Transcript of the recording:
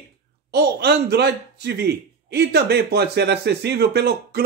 ou Android TV. E também pode ser acessível pelo